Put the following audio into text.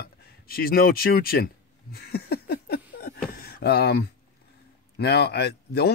She's no choochin. Now, the only